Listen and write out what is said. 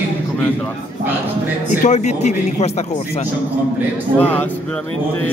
come andrà. I tuoi obiettivi in questa corsa? Ma sicuramente.